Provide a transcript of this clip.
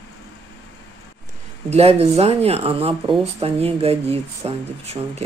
Для вязания она просто не годится, девчонки.